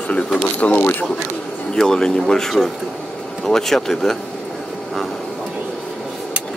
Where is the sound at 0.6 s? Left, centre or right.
Left.